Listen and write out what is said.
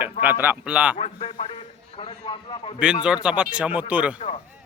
का तर आपला बिनजोडचा बादशाह मथुर.